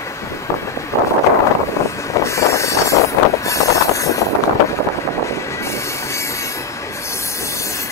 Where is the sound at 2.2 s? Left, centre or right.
Left.